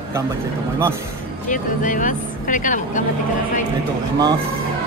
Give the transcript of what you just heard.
頑張りたいと思います。ありがとうございます。これからも頑張ってください。ありがとうございます。